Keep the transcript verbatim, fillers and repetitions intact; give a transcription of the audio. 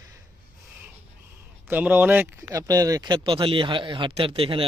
তো আমরা অনেক আপনার ক্ষেত পাথালি হাঁটতে হাঁটতে এখানে।